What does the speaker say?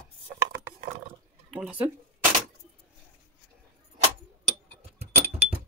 और लहसुन।